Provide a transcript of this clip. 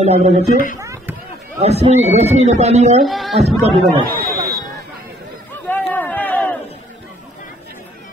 आग्रह गर्छु। रश्मि नेपाली र अस्मिता विमल।